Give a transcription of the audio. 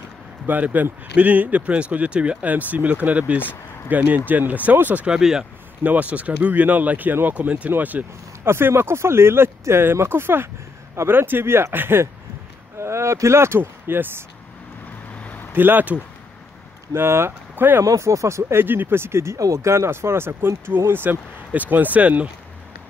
Bare bɛm. Mede the Prince Kwadwo Tewia MC Milo, Canada based Ghanaian journalist. Sɛ wo subscribe ya na wa subscribe wie na like ya na wa comment na wa share. Afei makɔfa Leila, makɔfa aberanteɛ bi a Pilato, yes, Pilato. Na kwan a amanfoɔ fa so agye nipa sikadi wɔ Ghana as far as akwantuo ho nsɛm is concerned no.